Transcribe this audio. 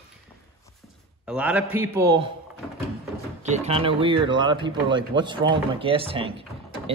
A lot of people get kind of weird. A lot of people are like, what's wrong with my gas tank?